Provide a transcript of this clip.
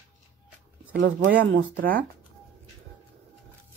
Se los voy a mostrar.